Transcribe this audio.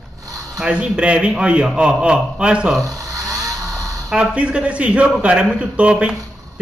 Mas em breve, hein? Olha aí, ó, ó, ó, olha só. A física desse jogo, cara, é muito top, hein?